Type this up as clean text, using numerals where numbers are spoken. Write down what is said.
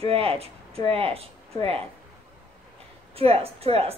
Dredge, dredge, dredge. Dress, dress.